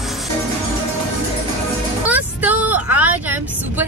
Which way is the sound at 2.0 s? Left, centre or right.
Centre.